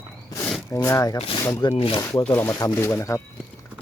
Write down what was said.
ง่ายๆครับเพื่อนๆมีหน่อกล้วยก็ลองมาทำดูกันนะครับ